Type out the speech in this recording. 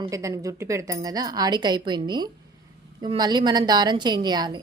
ఉంటే దానికి జుట్టు పెడతాం కదా, ఆడికి అయిపోయింది. మళ్ళీ మనం దారం చేంజ్ చేయాలి.